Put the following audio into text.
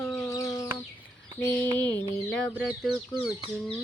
నేనిల బ్రతుకుచున్న.